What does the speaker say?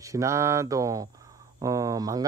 신화도.